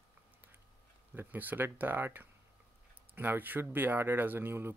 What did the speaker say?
Let me select that. Now it should be added as a new